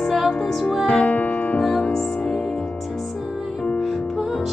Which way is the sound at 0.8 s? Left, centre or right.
Left.